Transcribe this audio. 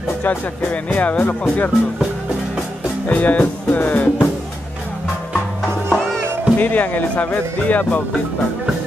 Muchacha que venía a ver los conciertos. Ella es Miriam Elizabeth Díaz Bautista.